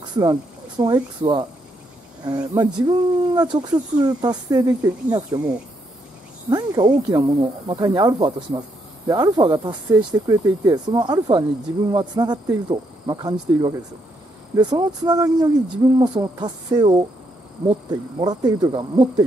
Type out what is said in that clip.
その X は、自分が直接達成できていなくても、何か大きなもの、仮にアルファとします。で、アルファが達成してくれていて、そのアルファに自分はつながっていると、感じているわけですよ。で、そのつながりにより自分もその達成を持っている、もらっているというか、持っている。